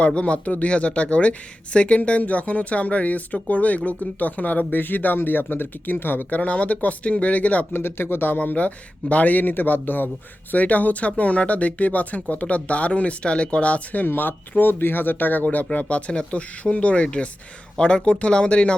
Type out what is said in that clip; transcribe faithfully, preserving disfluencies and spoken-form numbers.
পারবো মাত্র দুই হাজার টাকা করে। সেকেন্ড টাইম যখন হচ্ছে আমরা রিস্টক করবো, এগুলো কিন্তু তখন আরও বেশি দাম দিয়ে আপনাদেরকে কিনতে হবে, কারণ আমাদের কস্টিং বেড়ে গেলে আপনাদের থেকেও দাম আমরা বাড়িয়ে নিতে বাধ্য হব। সো এটা হচ্ছে আপনার ওনাটা, দেখতেই পাচ্ছেন কতটা দারুণ স্টাইলে করা আছে। মাত্র দুই হাজার টাকা করে আপনারা পাচ্ছেন এত সুন্দর এই ড্রেস। অর্ডার করতে হলে আমাদের এই।